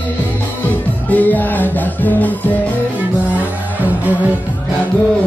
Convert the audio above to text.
Iya, dasar sing mau kanggo.